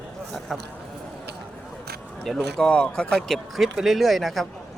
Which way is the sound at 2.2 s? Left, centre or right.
Centre.